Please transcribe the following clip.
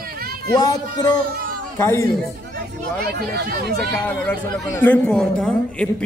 4 caídos. Igual aquí la chiquín se acaba de agarrar solo con la... No importa.